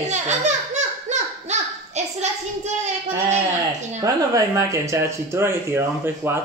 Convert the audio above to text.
No, no, no, no, è sulla cintura delle quando vai in macchina. Quando vai in macchina c'è la cintura che ti rompe qua.